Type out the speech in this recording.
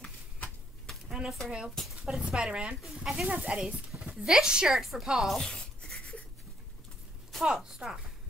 I don't know for who, but it's Spider-Man. I think that's Eddie's. This shirt for Paul. Paul, stop.